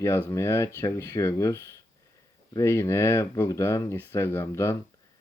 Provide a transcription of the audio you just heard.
Yazmaya çalışıyoruz. Ve yine buradan Instagram'dan.